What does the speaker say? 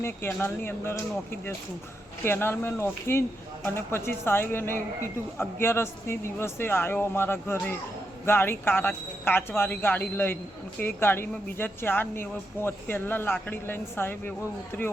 મેં કેનાલની અંદર નોખી દેશું. કેનાલમાં નોખીને અને પછી સાહેબ એને એવું કીધું, અગિયારસની દિવસે આવ્યો અમારા ઘરે ગાડી, કાચવાળી ગાડી લઈને, કે એ ગાડીમાં બીજા ચાર ને એવો પાંચ પહેલાં લાકડી લઈને સાહેબ એવો ઉતર્યો.